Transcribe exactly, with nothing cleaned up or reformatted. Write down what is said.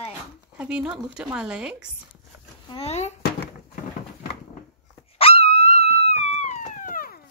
Have you not looked at my legs? Huh?